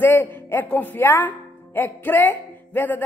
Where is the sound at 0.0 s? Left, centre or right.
Left.